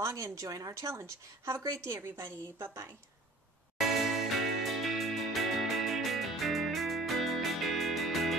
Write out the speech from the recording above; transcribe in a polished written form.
And join our challenge. Have a great day, everybody. Bye-bye.